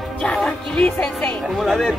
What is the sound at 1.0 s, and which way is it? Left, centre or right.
Speech, left.